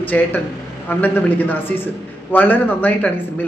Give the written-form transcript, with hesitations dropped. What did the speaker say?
ചേട്ടൻ അണ്ണെന്ന് വിളിക്കുന്ന അസീസ് വളരെ നന്നായിട്ടാണ് ഈ സിനിമയിൽ.